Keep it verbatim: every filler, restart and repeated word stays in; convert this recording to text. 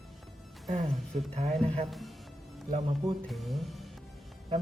อ่าสุดท้ายนะครับ เรามาพูดถึง